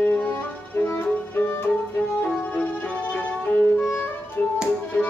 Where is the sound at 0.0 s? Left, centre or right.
Left.